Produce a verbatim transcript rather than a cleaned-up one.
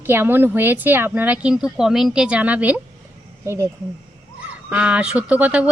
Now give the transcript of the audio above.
কেমন হয়েছে আপনারা কিন্তু কমেন্টে জানাবেন। এই দেখুন, আর সত্য কথা।